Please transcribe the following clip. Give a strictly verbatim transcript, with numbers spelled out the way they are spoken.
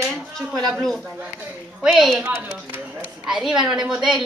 C'è quella blu. Uè, arrivano le modelle.